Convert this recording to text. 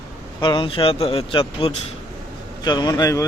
Farhan Shah Chandpur Charmonai.